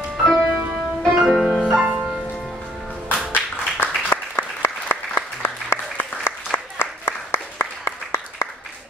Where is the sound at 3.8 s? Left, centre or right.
Left.